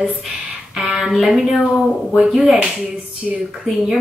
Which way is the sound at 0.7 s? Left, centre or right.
Centre.